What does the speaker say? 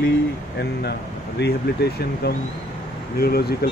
And rehabilitation cum neurological.